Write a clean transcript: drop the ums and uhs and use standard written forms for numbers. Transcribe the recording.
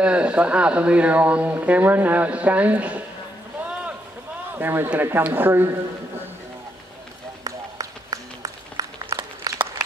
It's got half a metre on Cameron, now it's changed. Cameron's going to come through.